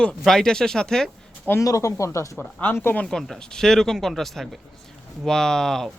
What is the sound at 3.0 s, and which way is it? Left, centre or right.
Speech, centre.